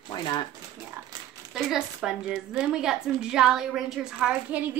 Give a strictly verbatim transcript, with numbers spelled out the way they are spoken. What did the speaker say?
Why not? Yeah. They're just sponges. Then we got some Jolly Ranchers hard candy.